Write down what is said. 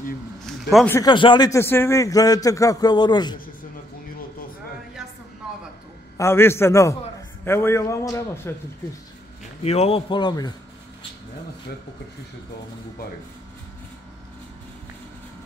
Komšika, žalite se i vi, gledajte kako je ovo ružno. Se napunilo to sve. Ja sam nova tu. A vi ste nova. Evo i ovamo nema sve čisto. I ovo polomljeno. Nema, sve pokršiše to mangupariju.